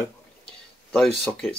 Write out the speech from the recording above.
Those sockets